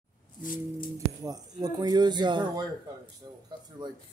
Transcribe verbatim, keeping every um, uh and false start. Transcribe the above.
Mm, what, what can we use? Uh, I need a pair of wire cutters that will cut through like.